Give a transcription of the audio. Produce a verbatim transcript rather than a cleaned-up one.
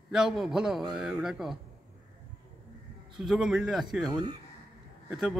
ଯାହା ହଉ, ଭଲ ଏଗୁଡ଼ାକ ସୁଯୋଗ ମିଳିଲେ ଆସି ହେବନି ଏତେ।